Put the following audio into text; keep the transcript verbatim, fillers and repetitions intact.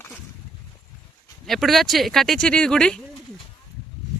ఎప్పుడు కట్టించిర్రు ఈ గుడి?